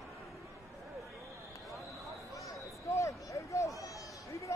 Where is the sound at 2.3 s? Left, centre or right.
Left.